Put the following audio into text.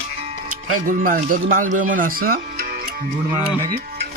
এই good morning, তোর কি মানুষ বের মনে আসছে না? গুড মর্নিং নাকি?